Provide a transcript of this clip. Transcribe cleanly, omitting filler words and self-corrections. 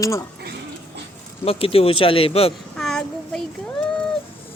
बघ किती हुशार आहे बघ. अगं बाई ग.